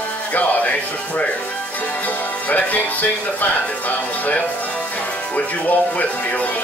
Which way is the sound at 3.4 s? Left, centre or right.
Left.